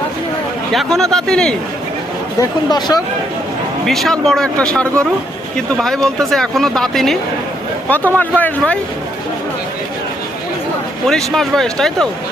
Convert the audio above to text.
এখনো দাঁতিনি। দেখুন দর্শক, বিশাল বড় একটা ষাঁড় গরু, কিন্তু ভাই বলতেছে এখনো দাঁতিনি। কত মাস বয়স ভাই? 19 মাস বয়স, তাই তো?